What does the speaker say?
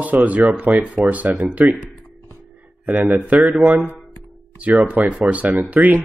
Also 0.473. And then the third one, 0.473.